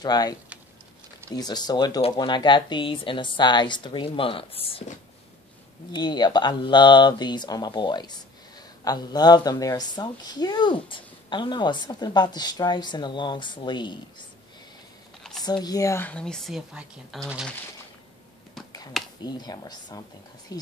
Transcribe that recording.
Stripe. These are so adorable, and I got these in a size 3 months. Yeah, but I love these on my boys. I love them. They are so cute. I don't know, it's something about the stripes and the long sleeves. So yeah, let me see if I can kind of feed him or something, because he's